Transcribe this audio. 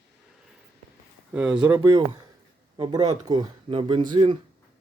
Зробив обратку на бензин.